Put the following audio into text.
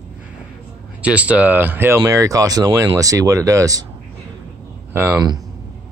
Just Hail Mary, caution the wind. Let's see what it does.